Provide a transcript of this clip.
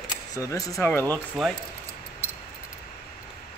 So this is how it looks like.